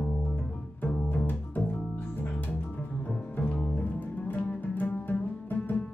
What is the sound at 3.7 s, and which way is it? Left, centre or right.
Music, left.